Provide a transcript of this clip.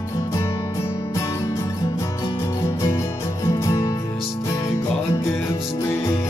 This day God gives me.